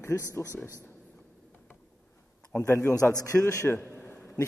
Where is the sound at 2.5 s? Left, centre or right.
Left.